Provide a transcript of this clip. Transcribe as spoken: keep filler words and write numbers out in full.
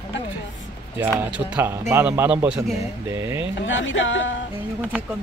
딱 좋아. 야, 좋다. 네. 만 원, 만 원 버셨네. 네. 감사합니다. 네, 요건 제 겁니다.